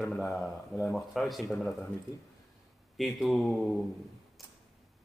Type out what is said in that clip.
Me la ha demostrado y siempre me la transmitido. Y tu,